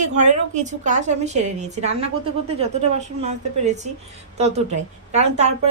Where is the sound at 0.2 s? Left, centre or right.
Right.